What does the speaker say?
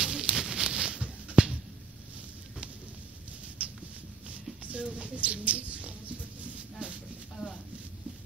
So, like I said, we need straws for. Not.